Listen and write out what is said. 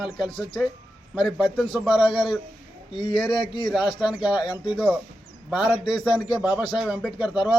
కలిసి వచ్చాయి. మరి బత్తిన సుబ్బారావు గారు ఈ ఏరియాకి, రాష్ట్రానికి ఎంత ఇదో భారతదేశానికే బాబాసాహెబ్ అంబేద్కర్ తర్వాత.